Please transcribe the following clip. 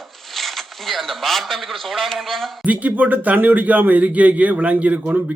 இங்க அந்த பார் தம்பிக்கு ஒரு சோடா கொண்டு வாங்க. விக்கி போட்டு தண்ணி குடிக்காம இருக்கைக்கே விளங்கி இருக்கணும்.